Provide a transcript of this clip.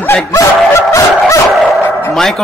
Michael.